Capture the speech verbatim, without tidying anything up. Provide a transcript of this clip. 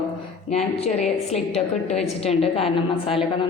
ഞാൻ ചെറിയ സ്ലിറ്റൊക്കെ ഇട്ട് വെച്ചിട്ടുണ്ട്, കാരണം മസാലയൊക്കെ.